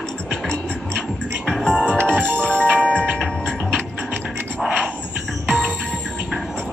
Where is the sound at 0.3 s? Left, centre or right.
Centre.